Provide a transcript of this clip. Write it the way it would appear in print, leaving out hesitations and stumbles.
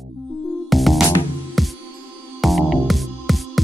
(no speech)